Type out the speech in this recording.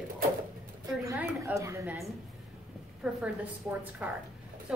39 of the men preferred the sports car. So